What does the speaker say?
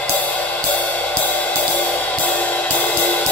(no speech)